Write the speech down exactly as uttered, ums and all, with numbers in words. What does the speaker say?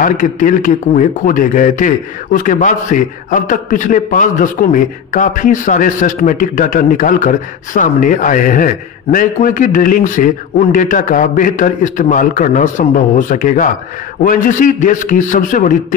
के तेल के कुएं खोदे गए थे। उसके बाद से अब तक पिछले पांच दशकों में काफी सारे सिस्टमेटिक डाटा निकालकर सामने आए हैं। नए कुएं की ड्रिलिंग से उन डेटा का बेहतर इस्तेमाल करना संभव हो सकेगा। O N G C देश की सबसे बड़ी।